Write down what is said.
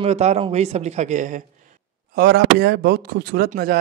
मैं बता रहा हूँ वही सब लिखा गया है। और आप यह बहुत खूबसूरत नज़ारा।